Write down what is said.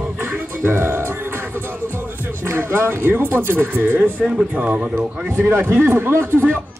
자, 16강 일곱 번째 배틀 센부터 가도록 하겠습니다. DJ 음악 주세요.